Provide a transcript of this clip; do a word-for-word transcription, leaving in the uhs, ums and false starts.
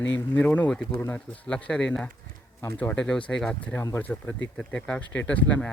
आणि मिरवणूक होती पूर्ण, लक्षात येईना. आमचं हॉटेल व्यावसायिक आचार्य अंबरचं प्रतीक, तर त्याका स्टेटसला मिळालं.